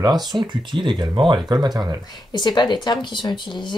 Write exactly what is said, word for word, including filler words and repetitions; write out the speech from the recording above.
Sont utiles également à l'école maternelle. Et c'est pas des termes qui sont utilisés.